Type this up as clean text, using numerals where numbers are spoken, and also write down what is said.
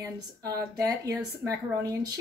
And that is macaroni and cheese.